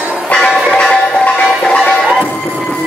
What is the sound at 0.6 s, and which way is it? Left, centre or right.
Music, centre.